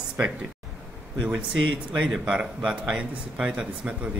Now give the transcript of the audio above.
Expected. We will see it later, but I anticipate that this method